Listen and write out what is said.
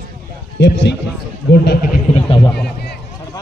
FC Gonda की team को मिलता हुआ।